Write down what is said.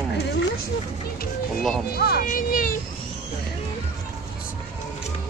Kırılmış mı? Allah'ım.